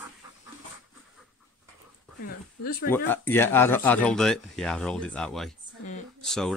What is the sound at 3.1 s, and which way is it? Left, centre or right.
Speech, centre.